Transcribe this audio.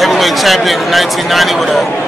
Heavyweight champion in 1990 with a